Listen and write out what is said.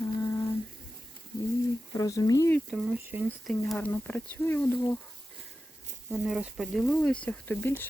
І розуміють, тому що інстинкт гарно працює удвох. Вони розподілилися, хто більше.